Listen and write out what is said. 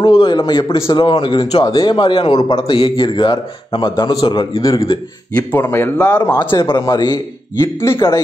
துள்ளுவதோ இளமை எப்படி செல்வராகவனுக்கு இருந்துச்சோ அதே மாதிரியான ஒரு படத்தை இயக்கியிருக்கிறார் நம்ம தனுஷ் அவர்கள். இது இருக்குது. இப்போ நம்ம எல்லாரும் ஆச்சரியப்படுற மாதிரி இட்லி கடை.